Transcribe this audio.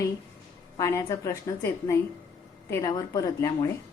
पाण्याचा प्रश्नच येत नाही तेलावर परतल्यामुळे.